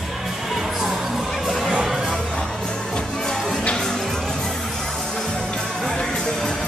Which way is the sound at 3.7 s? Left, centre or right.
Centre.